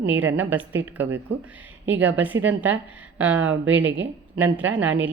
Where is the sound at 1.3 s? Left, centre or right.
Right.